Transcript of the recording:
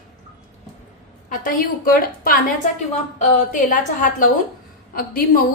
आता ही उकड पाण्याचा किंवा तेलाचा हात लावून अगदी मऊ.